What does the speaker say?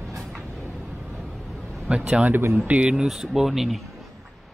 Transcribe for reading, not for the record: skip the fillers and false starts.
Macam ada benda nusuk bawah ni.